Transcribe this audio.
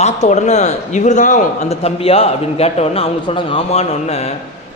பார்த்த உடனே இவர் தான் அந்த தம்பியா அப்படின்னு கேட்ட உடனே அவங்க சொன்னாங்க ஆமான்னு உடனே.